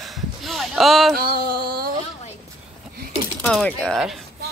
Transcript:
No, I don't. Oh. Oh my god.